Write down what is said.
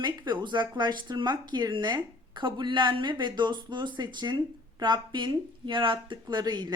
Ve uzaklaştırmak yerine kabullenme ve dostluğu seçin Rabbin yarattıkları ile.